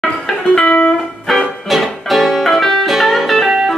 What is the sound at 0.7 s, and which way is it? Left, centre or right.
Music, left.